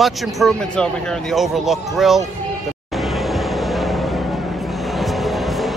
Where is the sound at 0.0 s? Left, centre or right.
Centre.